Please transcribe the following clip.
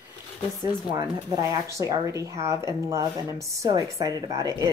This is one that I actually already have and love, and I'm so excited about it.